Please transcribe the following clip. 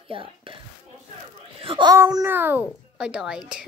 Yup. Oh no! I died.